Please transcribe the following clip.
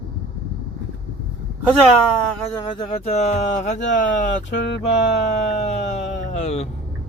가자, 가자, 가자, 가자, 가자, 출발.